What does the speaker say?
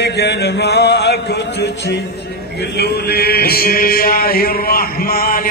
ما اكو تجي. قالوا لي بسم الله الرحمن.